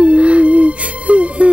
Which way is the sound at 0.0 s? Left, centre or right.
Right.